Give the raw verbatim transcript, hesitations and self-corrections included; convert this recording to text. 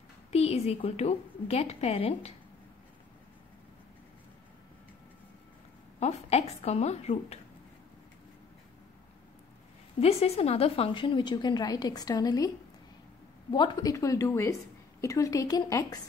P is equal to get parent of x comma root. This is another function which you can write externally. What it will do is, it will take in x.